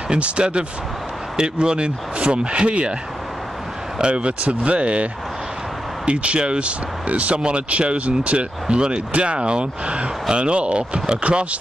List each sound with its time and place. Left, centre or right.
0.1 s speech: right
4.0 s speech: right